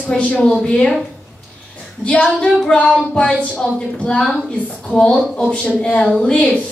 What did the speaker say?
Question will be, the underground part of the plant is called option A, leaf.